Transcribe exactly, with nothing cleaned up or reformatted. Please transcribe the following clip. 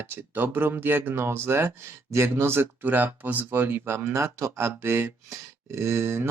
Dobrą diagnozę, diagnozę, która pozwoli Wam na to, aby no,